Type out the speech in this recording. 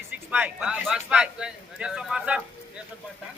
6 5 25 6 5 1365.